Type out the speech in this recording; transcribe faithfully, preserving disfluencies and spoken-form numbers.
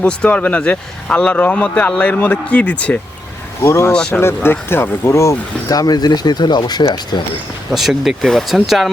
বুঝতে পারবে না যে আল্লাহর রহমতে আল্লাহ এর মধ্যে কি দিচ্ছে। গরু আসলে দেখতে হবে, গরু দামি জিনিস নিতে হলে অবশ্যই আসতে হবে। দর্শক দেখতে পাচ্ছেন চার।